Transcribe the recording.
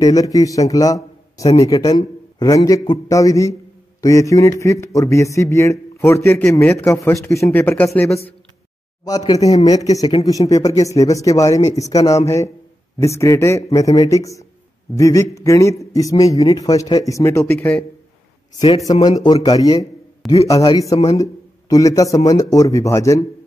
Taylor की श्रृंखला, सन्निकटन, रंग कुट्टा विधि। तो ये थी यूनिट फिफ्थ और BSc BEd fourth year के मैथ का first question paper का सिलेबस। बात करते हैं मैथ के second question paper के सिलेबस के बारे में। इसका नाम है डिस्क्रीट मैथमेटिक्स, विविक्त गणित। इसमें यूनिट फर्स्ट है, इसमें टॉपिक है सेट संबंध और कार्य, द्विआधारी संबंध, तुल्यता संबंध और विभाजन।